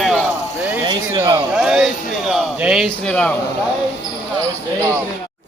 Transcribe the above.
Jai Sriram, Jai Sriram, Jai Sriram.